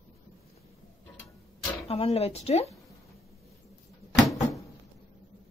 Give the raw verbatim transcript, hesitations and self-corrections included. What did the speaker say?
அவனில் வச்சுட்டு.